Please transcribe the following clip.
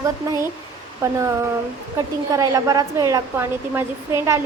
लागत नाही, पण कटिंग करायला बराच वेळ लागतो. आणि ती माझी फ्रेंड आली.